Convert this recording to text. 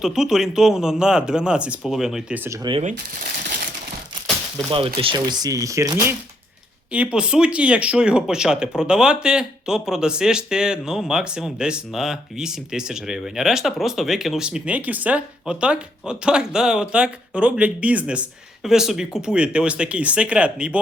То тут орієнтовно на 12,5 тисяч гривень. Добавити ще усі херні. І по суті, якщо його почати продавати, то продасиш ти, ну, максимум десь на 8 тисяч гривень. А решта просто викинув в смітник і все. Отак, отак, да, отак роблять бізнес. Ви собі купуєте ось такий секретний.